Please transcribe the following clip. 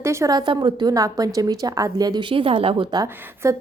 सत्येश्वराचा मृत्यू नागपंचमीच्या आदल्या दिवशी झाला होता.